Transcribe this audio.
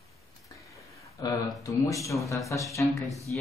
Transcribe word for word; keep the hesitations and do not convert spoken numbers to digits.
Е, Тому що у Тараса Шевченка є.